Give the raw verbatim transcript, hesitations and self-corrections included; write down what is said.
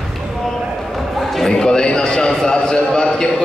No i kolejna szansa przed Bartkiem.